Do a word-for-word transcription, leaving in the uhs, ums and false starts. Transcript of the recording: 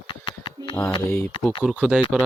আর এই পুকুর খোদাই করা।